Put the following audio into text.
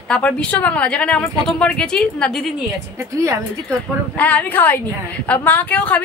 তারপর বিশ্ব বাংলা, যেখানে আমরা প্রথমবার গেছি, না দিদি নিয়ে গেছে। তুই আমি তোর পরে। হ্যাঁ, আমি খাওয়াইনি, মাকেও খাবি।